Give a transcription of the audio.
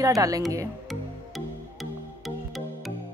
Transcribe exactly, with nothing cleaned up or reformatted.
डालेंगे।